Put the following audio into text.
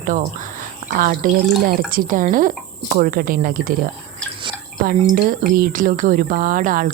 കേട്ടോ. ആട്ടുകല്ലിൽ അരച്ചിട്ടാണ് കൊഴുക്കട്ട ഉണ്ടാക്കി തരിക. പണ്ട് വീട്ടിലൊക്കെ ഒരുപാട്.